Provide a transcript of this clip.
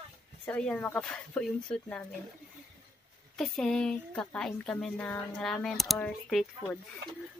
So, ayan, makapal po yung suit namin. Kasi, kakain kami ng ramen or street foods.